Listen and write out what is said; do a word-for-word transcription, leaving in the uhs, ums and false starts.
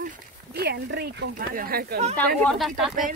Bien rico. Está gorda, está.